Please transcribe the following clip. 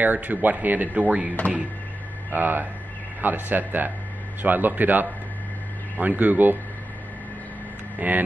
To what handed door you need, how to set that. So I looked it up on Google, and